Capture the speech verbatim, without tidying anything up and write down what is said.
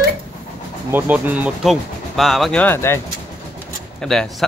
Một một một thùng. Và bác nhớ này, đây em để sẵn.